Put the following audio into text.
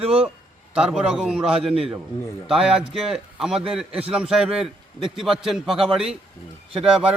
দেবো, তারপরে ওকে উমরা হজে নিয়ে যাব। তাই আজকে আমাদের ইসলাম সাহেবের দেখতে পাচ্ছেন পাকা বাড়ি, সেটা।